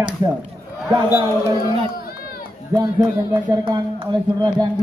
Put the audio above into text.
Gagal kali ini. Jamsel yang dilancarkan oleh Saudara Dandi.